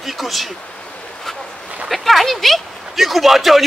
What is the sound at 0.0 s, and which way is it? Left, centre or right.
Speech, centre.